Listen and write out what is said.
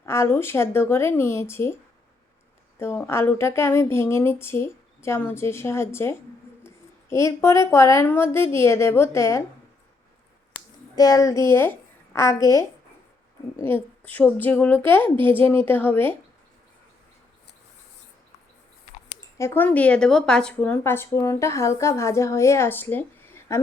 আলু সেদ্ধ করে নিয়েছি। তো আলুটাকে আমি ভেঙে নিচ্ছি চামচের সাহায্যে। এরপরে কড়াইয়ের মধ্যে দিয়ে দেব তেল। তেল দিয়ে আগে সবজিগুলোকে ভেজে নিতে হবে। এখন দিয়ে দেব পাঁচফোড়ন। পাঁচফোড়নটা হালকা ভাজা হয়ে আসলে আমি